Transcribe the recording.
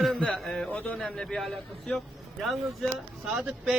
Da o dönemle bir alakası yok. Yalnızca Sadık Bey.